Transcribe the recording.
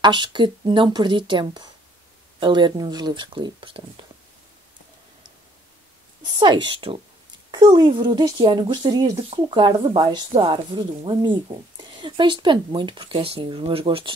Acho que não perdi tempo a ler nenhum dos livros que li, portanto. Sexto, que livro deste ano gostarias de colocar debaixo da árvore de um amigo? Bem, isto depende muito, porque assim, os meus gostos.